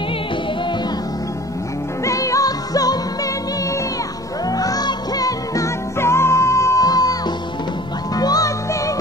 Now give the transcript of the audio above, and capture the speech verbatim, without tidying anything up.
They are so many, I cannot tell. But one thing.